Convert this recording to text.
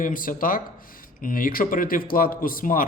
Так. Якщо перейти в вкладку Smart.